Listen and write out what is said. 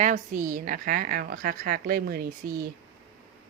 94 นะคะ เอาคักๆเลยมือนี้4